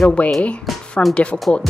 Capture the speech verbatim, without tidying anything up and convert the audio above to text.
Away from difficult.